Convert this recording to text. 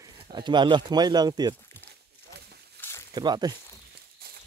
ចាំលះថ្មីឡើងទៀតគិតបាក់ទេ។